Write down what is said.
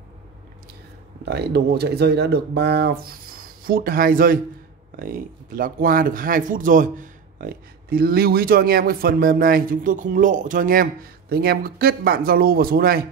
Đấy, đồng hồ chạy dây đã được 3 phút 2 giây. Đấy, đã qua được 2 phút rồi. Đấy, thì lưu ý cho anh em cái phần mềm này chúng tôi không lộ cho anh em. Thì anh em cứ kết bạn Zalo vào số này.